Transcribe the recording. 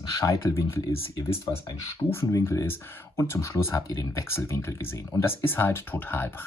Scheitelwinkel ist, ihr wisst, was ein Stufenwinkel ist und zum Schluss habt ihr den Wechselwinkel gesehen. Und das ist halt total